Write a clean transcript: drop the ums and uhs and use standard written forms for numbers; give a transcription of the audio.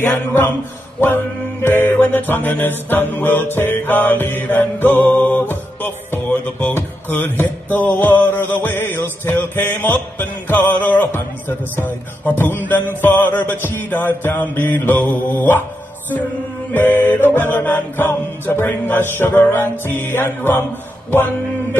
And rum. One day when the tonguing is done, we'll take our leave and go. Before the boat could hit the water, the whale's tail came up and caught her. Hands to the side, harpooned and fought her, but she dived down below. Soon may the wellerman come to bring us sugar and tea and rum. One